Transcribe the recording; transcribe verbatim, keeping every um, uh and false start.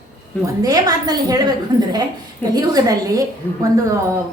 ಒಂದೇ ಮಾತಿನಲ್ಲಿ ಹೇಳಬೇಕು ಅಂದರೆ, ಕಲಿಯುಗದಲ್ಲಿ ಒಂದು.